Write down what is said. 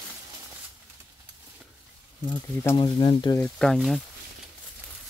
Aquí estamos dentro del cañón.